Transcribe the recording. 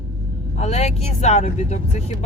Але який заробіток? Це хіба.